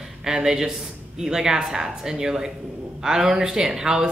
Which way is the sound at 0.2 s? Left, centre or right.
Centre.